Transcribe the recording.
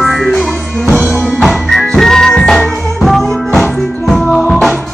See what's good. Dressed in all your fancy clothes.